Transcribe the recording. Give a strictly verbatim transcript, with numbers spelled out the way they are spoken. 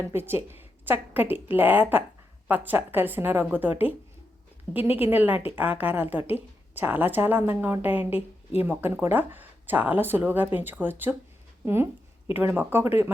అనిపించే చక్కటి లేత పచ్చ కలిసిన రంగుతోటి గిన్నె గిన్నెల లాంటి ఆకారాలతోటి చాలా చాలా అందంగా ఉంటాయండి. ఈ మొక్కను కూడా చాలా సులువుగా పెంచుకోవచ్చు. ఇటువంటి మొక్క ఒకటి.